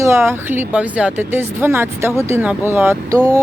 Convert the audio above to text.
Хліба взяти, десь 12 година була, то.